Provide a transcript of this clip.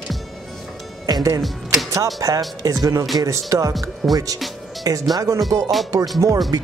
And then the top half is gonna get stuck, which is not gonna go upwards more.